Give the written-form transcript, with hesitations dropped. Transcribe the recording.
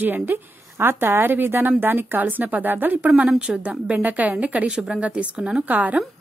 అండి. ఆ తయారీ విధానం, దానికి కావాల్సిన పదార్థాలు ఇప్పుడు మనం చూద్దాం. బెండకాయ అండి, కడిగి శుభ్రంగా తీసుకున్నాను. కారం,